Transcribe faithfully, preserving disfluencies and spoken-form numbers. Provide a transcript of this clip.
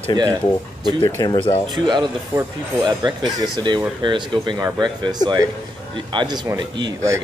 ten Yeah. people with Two- their cameras out. Two out of the four people at breakfast yesterday were periscoping our breakfast. Like, I just want to eat. Like,